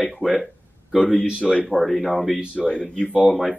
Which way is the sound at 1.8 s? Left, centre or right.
Centre.